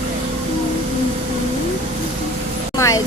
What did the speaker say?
My.